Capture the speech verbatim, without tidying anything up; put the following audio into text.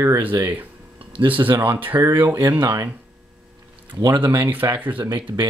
Here is a, this is an Ontario N nine. One of the manufacturers that make the